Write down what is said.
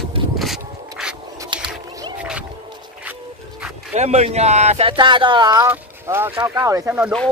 Thế mình sẽ tra cho nó cao cao để xem nó đỗ.